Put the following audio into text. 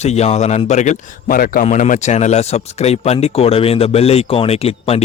செய்யாத நண்பர்கள் மறக்காம நம்ம சேனலை சப்ஸ்கிரைப் பண்ணி கூடவே இந்த பெல் ஐக்கானை கிளிக் பண்ணி.